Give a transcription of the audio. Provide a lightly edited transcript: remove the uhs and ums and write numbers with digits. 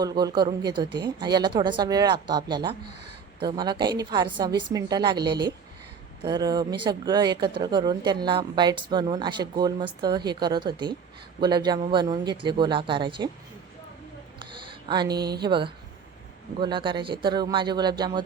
गोल गोल करून घेत होते. याला थोडासा वेळ लागतो आपल्याला, तर मला काही नाही, फारसा 20 मिनटं लागलेले. तर मी सगळं एकत्र करून त्यांना बाईट्स बनवून असे गोल मस्त हे करत होते. गुलाबजामुन बनवून घेतले गोल आकाराचे. आणि हे बघा, गोल आकाराचे. तर माझे गुलाबजामुन.